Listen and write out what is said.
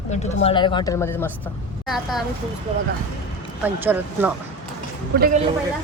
भेटू तुम्हाला डायरेक्ट हॉटेलमध्येच मस्त. आता आम्ही पोहोचलो बघा पंचरत्न. कुठे गेलो पहिला?